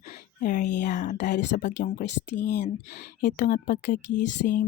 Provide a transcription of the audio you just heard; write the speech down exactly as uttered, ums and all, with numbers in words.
area dahil sa Bagyong Kristine. Ito nga't pagkagising.